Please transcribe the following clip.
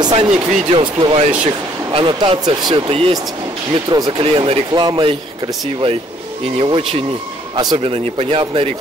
Описании к видео, всплывающих аннотациях, все это есть. Метро заклеено рекламой, красивой и не очень, особенно непонятной рекламой.